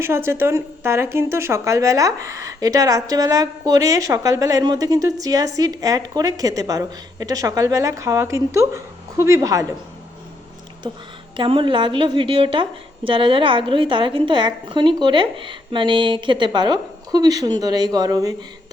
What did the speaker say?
সচেতন, তারা কিন্তু সকালবেলা এটা রাত্রেবেলা করে সকালবেলা এর মধ্যে কিন্তু chia seed add করে খেতে পারো। এটা সকালবেলা খাওয়া কিন্তু খুবই ভালো। তো কেমন লাগলো ভিডিওটা? যারা যারা আগ্রহী তারা কিন্তু এক্ষুনি করে মানে খেতে পারো, খুবই সুন্দর এই গরমে।